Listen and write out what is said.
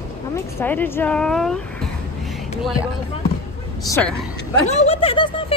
I'm excited, y'all. You want to go in the front? Sure. No, what the? That's not fair.